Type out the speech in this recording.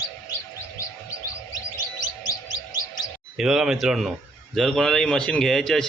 हे बघा मित्रांनो, जर कोणाला ही मशीन घ्यायची असेल.